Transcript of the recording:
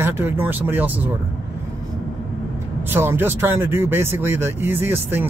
I have to ignore somebody else's order. So I'm just trying to do basically the easiest thing.